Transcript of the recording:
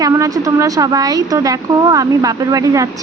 কেমন আছো তোমরা সবাই? তো দেখো আমি বাপের বাড়ি যাচ্ছি।